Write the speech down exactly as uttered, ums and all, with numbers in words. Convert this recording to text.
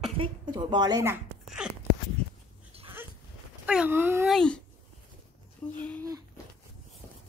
Thích, ôi trời, bò lên nào. Ôi ơi. Yeah.